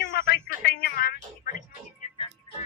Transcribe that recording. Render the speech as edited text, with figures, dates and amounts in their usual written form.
Yung mabait ko sa inyo, ma'am. Ibalik mo din yan sa akin, ha?